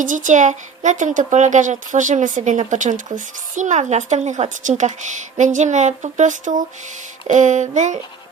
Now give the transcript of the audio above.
Widzicie, na tym to polega, że tworzymy sobie na początku Sima, w następnych odcinkach będziemy po prostu.